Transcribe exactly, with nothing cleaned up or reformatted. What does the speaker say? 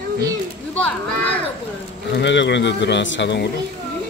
응? 이걸 안 하려고 그러는데. 안 하려고 그러는데 늘어났어, 자동으로?